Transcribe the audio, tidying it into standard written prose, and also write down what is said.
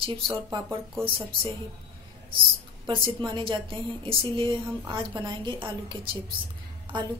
Chips और पापड़ को सबसे ही प्रसिद्ध माने जाते हैं, इसीलिए हम आज बनाएंगे आलू के चिप्स। आलू।